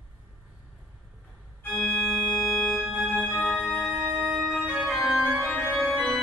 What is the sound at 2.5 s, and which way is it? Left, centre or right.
Music, centre.